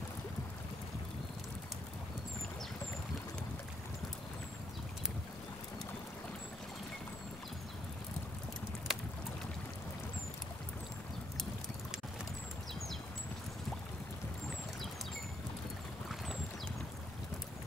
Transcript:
(no speech)